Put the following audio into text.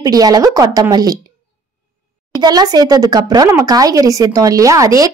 பிடி அளவு கொத்தமல்லி. இதெல்லாம் சேர்த்ததுக்கு அப்புறம் நம்ம காய்கறி சேர்த்தோம் இல்லையா, அதே